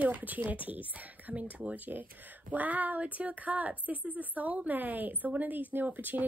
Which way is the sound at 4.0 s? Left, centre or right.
Left.